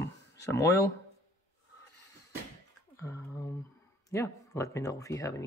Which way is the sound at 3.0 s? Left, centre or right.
Centre.